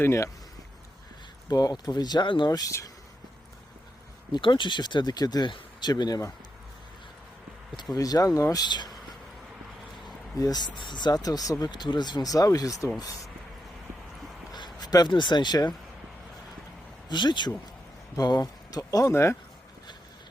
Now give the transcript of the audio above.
Nie. Bo odpowiedzialność nie kończy się wtedy, kiedy ciebie nie ma. Odpowiedzialność jest za te osoby, które związały się z tobą w pewnym sensie w życiu, bo to one